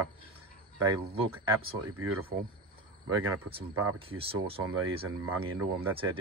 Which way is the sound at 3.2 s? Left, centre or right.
Right.